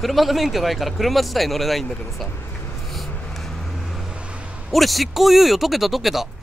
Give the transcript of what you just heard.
車の免許ないから車自体乗れないんだけどさ。俺執行猶予解けた解けた。